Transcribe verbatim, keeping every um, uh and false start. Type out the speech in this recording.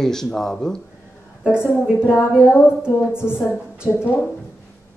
Gelesen habe. Tak jsem mu vyprávěl to, co jsem četl.